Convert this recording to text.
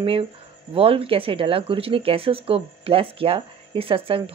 में वॉल्व कैसे डला, गुरुजी ने कैसे उसको ब्लेस किया, ये सत्संग।